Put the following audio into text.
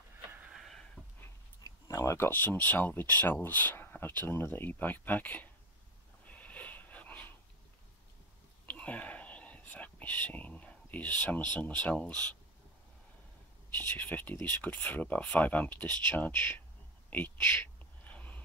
Now I've got some salvage cells out of another e-bike pack. If that can be seen. These are Samsung cells, 650. These are good for about 5 amp discharge each.